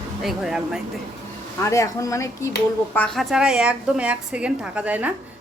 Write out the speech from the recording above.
এই ঘরে আলমারিতে। আরে এখন মানে কি বলবো, পাখা ছাড়া একদম এক সেকেন্ড থাকা যায় না।